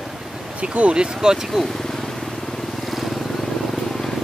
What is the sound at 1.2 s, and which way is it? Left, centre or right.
Speech, right.